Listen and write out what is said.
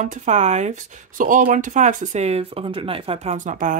1 to 5s. So all 1 to 5s that save £195, not bad.